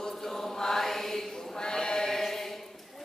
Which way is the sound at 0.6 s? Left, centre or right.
Centre.